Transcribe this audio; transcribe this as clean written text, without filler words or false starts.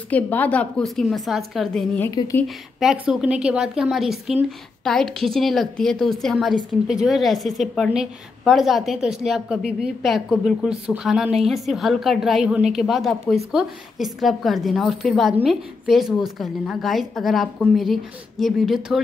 उसके बाद आपको उसकी मसाज कर देनी है, क्योंकि पैक सूखने के बाद क्या हमारी स्किन टाइट खींचने लगती है, तो उससे हमारी स्किन पे जो है रैशेज से पड़ जाते हैं। तो इसलिए आप कभी भी पैक को बिल्कुल सुखाना नहीं है, सिर्फ हल्का ड्राई होने के बाद आपको इसको स्क्रब कर देना और फिर बाद में फेस वॉश कर लेना। गाइस अगर आपको मेरी ये वीडियो थोड़ी